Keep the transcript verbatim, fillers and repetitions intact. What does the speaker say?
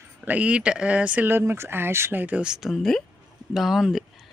Light silver mix యాష్లో అయితే వస్తుంది. బాగుంది.